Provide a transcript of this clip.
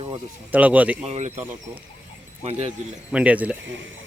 ಹೌದು ಸರ್. ತಳಗೋದಿ. ಮಳವಳ್ಳಿ ತಾಲೂಕು, ಮಂಡ್ಯ ಜಿಲ್ಲೆ. ಮಂಡ್ಯ ಜಿಲ್ಲೆ.